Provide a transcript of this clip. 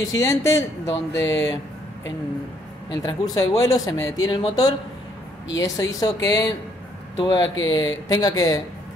Incidente donde en el transcurso del vuelo se me detiene el motor y eso hizo que tenga que